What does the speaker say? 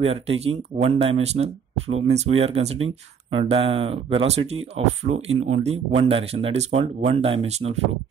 We are taking one dimensional flow, means we are considering the velocity of flow in only one direction, that is called one dimensional flow.